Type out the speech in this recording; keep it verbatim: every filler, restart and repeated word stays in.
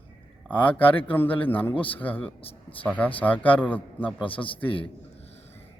ಆ ಕಾರ್ಯಕ್ರಮದಲ್ಲಿ ನನಗೂ ಸಹ ಸಹ ಸಹಕಾರ ರತ್ನ ಪ್ರಶಸ್ತಿ.